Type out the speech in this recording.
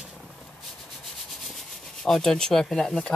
Oh, don't you open that in the car.